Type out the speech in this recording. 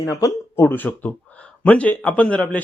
आपण ओढू शकतो. म्हणजे आपण जर आपल्या